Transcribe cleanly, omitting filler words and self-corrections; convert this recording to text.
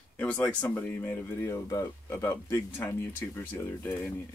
It was like somebody made a video about big time YouTubers the other day, and